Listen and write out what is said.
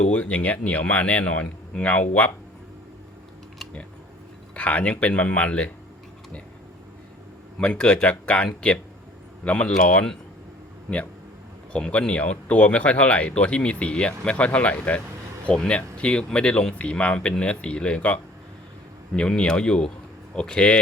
รู้อย่างเงี้ยเหนียวมาแน่นอน เงาวับ เนี่ย ฐานยังเป็นมันๆเลย เนี่ย มันเกิดจากการเก็บ แล้วมันร้อน เนี่ย ผมก็เหนียวตัวไม่ค่อยเท่าไหร่ ตัวที่มีสีอ่ะไม่ค่อยเท่าไหร่แต่ผมเนี่ยที่ไม่ได้ลงสีมามันเป็นเนื้อสีเลยก็ เหนียวเหนียวอยู่ โอเค